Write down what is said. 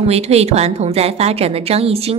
为退团同在发展的张艺兴。